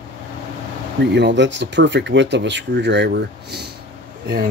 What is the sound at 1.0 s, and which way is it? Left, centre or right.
Speech, right.